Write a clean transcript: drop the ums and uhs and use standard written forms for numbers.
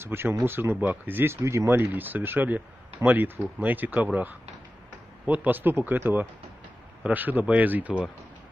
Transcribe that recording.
Причем мусорный бак. Здесь люди молились, совершали молитву на этих коврах. Вот поступок этого Рашида Баязитова.